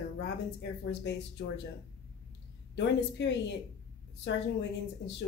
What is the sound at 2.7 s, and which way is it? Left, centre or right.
Speech, left.